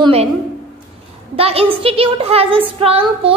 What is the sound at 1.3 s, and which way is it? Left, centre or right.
A woman's voice, right.